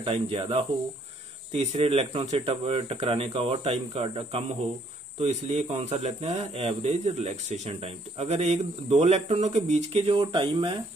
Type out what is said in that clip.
Time ज्यादा हो, तीसरे इलेक्ट्रॉन से टकराने का और टाइम का कम हो, तो इसलिए कौन सा लेते हैं? Average relaxation time. अगर एक दो इलेक्ट्रॉनों के बीच के जो टाइम है।